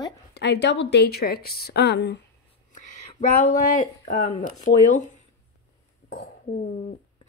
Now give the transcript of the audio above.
I have double Dartrix, Rowlet, foil.